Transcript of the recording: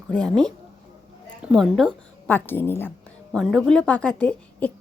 করে আমি মণ্ড পাকিয়ে নিলাম। মণ্ডগুলো পাকাতে।